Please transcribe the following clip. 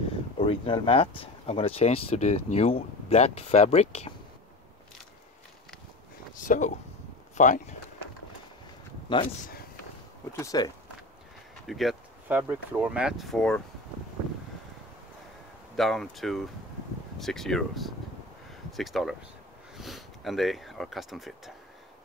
Original mat. I'm gonna change to the new black fabric. So, fine. Nice. What do you say? You get fabric floor mat for down to €6, $6, and they are custom fit.